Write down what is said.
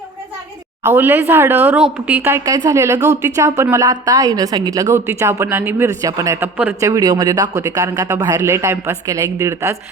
अहो लय झाडं रोपटी काय काय झालेलं. गवती चहा पण मला आता आईनं सांगितलं, गवती चहा पण आणि मिरच्या पण आहे. आता परतच्या व्हिडिओमध्ये दाखवते, कारण का आता बाहेर लय टाइमपास केला 1-1.5 तास.